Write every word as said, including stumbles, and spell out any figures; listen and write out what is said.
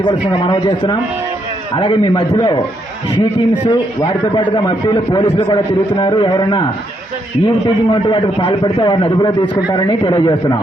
మనవి చేస్తున్నాం. అలాగే మీ మధ్యలో she teams, వారితో పాటుగా మఫ్టీలు పోలీసులు కూడా తిరుగుతున్నారు. ఎవరన్నా ఈవ్ టీజింగ్ వంటి వాటికి పాల్పడితే వారిని అదుపులో తీసుకుంటారని తెలియజేస్తున్నాం.